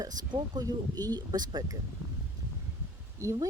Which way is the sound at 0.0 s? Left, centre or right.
Right.